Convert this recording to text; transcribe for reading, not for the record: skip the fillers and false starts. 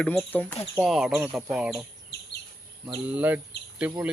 മൊത്തം പാടാണ് കേട്ടോ, പാടം നല്ല അടിപൊളി.